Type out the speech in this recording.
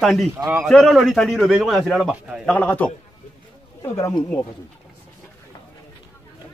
Tandi. Sero lo ni tandi lo be ɲɔgɔn ɲɛsira la ba. Lakalakatɔ. I kɛra mɔgɔ faso.